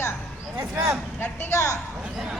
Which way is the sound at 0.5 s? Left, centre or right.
Right.